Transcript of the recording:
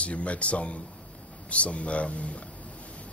You met some.